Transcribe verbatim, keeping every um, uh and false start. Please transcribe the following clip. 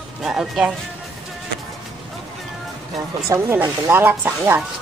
Rồi ok. Rồi, thì súng thì mình cũng đã lắp sẵn rồi.